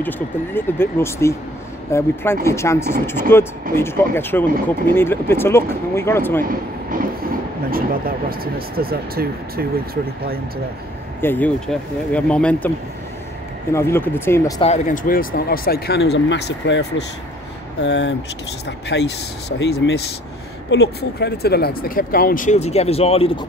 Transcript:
We just looked a little bit rusty. We had plenty of chances, which was good, but you just got to get through in the cup and you need a little bit of luck, and we got it tonight. You mentioned about that rustiness. Does that two weeks really play into that? Yeah, huge, yeah. We have momentum. You know, if you look at the team that started against Wealdstone, I'll say Kanu was a massive player for us. Just gives us that pace, so he's a miss. But look, full credit to the lads. They kept going. Shields, he gave his all. He had a